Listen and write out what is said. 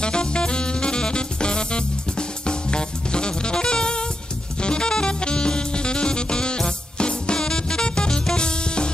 (no speech)